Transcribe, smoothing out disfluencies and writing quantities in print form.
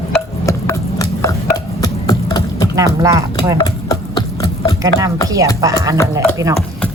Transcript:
น้ำลาบเพิ่น ก็น้ำเพี้ยปลานั่นแหละพี่น้อง